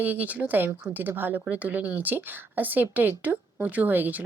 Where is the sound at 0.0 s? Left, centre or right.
Right.